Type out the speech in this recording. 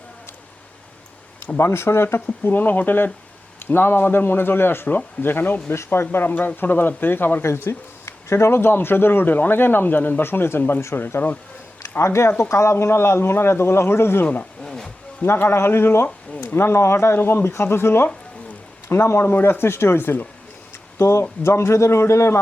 বানেশ্বরের একটা খুব পুরনো হোটেলের নাম আমাদের মনে চলে আসলো, যেখানেও বেশ কয়েকবার আমরা ছোটোবেলার থেকেই খাবার খাইছি। সেটা হলো জমশেদের হোটেল। অনেকেই নাম জানেন বা শুনেছেন বানেশ্বরে, কারণ আগে এত কালা ভুনা লাল ভুনার এতগুলো হোটেল ছিল না, না কাটাখালি ছিল, না নহাটা এরকম বিখ্যাত ছিল, না মড়মড়িয়ার সৃষ্টি হয়েছিল। তো জমশেদের হোটেলের।